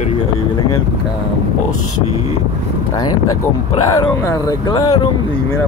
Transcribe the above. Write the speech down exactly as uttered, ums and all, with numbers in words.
Vivir en el campo, sí. La gente compraron, arreglaron y mira.